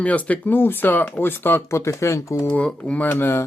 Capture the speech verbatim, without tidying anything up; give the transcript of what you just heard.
Я стикнувся, ось так потихеньку у мене.